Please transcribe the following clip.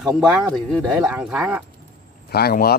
Không bán thì cứ để là ăn tháng á. Tháng không hết.